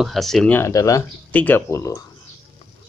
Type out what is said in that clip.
Hasilnya adalah 30.